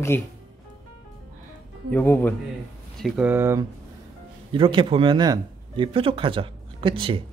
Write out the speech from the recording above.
여기 요 부분 지금 이렇게 보면은 여기 뾰족하죠? 그치?